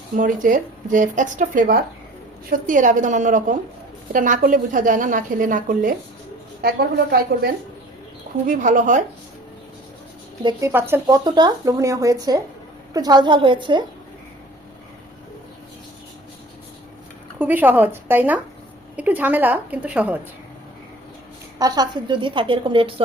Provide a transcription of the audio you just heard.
মরিচের যে extra flavour, সত্যি এর আবেদন অন্যরকম। এটা না করলে বোঝা যায় না, না খেলে না করলে। একবার হলেও ট্রাই করবেন, খুবই ভালো হয়। দেখতেই পাচ্ছেন কতটা লোভনীয় হয়েছে, একটু ঝাল ঝাল হয়েছে। খুবই সহজ, তাই না? একটু ঝামেলা কিন্তু সহজ। আর সাথে যদি থাকে এরকম রেড।